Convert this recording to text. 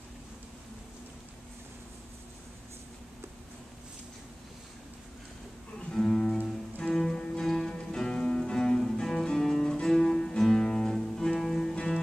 (no speech)